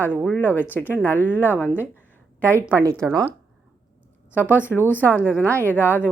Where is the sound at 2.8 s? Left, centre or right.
Right.